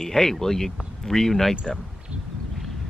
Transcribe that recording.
Hey, will you reunite them?